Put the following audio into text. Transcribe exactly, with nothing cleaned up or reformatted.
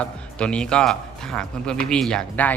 ตัวนี้ก็ถ้าหากเพื่อนๆพี่ๆอยากได้